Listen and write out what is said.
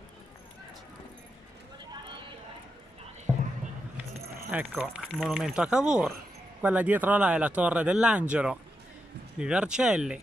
Ecco il monumento a Cavour, quella dietro là è la Torre dell'Angelo di Vercelli.